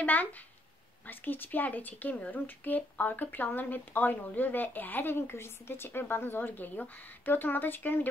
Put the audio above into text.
Ben başka hiçbir yerde çekemiyorum. Çünkü hep arka planlarım hep aynı oluyor ve her evin köşesinde çekmek bana zor geliyor. Bir oturmada çekiyorum, bir de